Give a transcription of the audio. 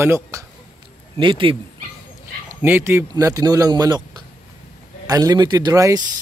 Manok. Native. Native na tinulang manok. Unlimited rice.